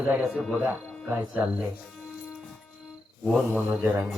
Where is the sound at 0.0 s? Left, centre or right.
Right.